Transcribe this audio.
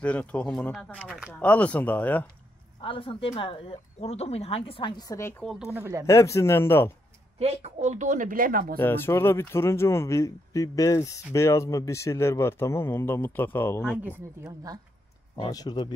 Tohumunu. Bunlardan alacağım. Alırsın daha ya. Alırsın deme. Kurudu mu hangisi hangisi renk olduğunu bilemem. Hepsinden de al. Renk olduğunu bilemem o zaman. Ya şurada bir turuncu mu bir beyaz mı bir şeyler var, tamam mı? Onu da mutlaka al. Unutma. Hangisini diyorsun lan? Aa, şurada bir.